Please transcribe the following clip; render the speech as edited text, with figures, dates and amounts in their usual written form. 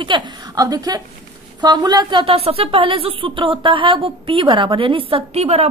ठीक है, अब देखिए फॉर्मूला क्या होता है। सबसे पहले जो सूत्र होता है वो P बराबर यानी शक्ति बराबर।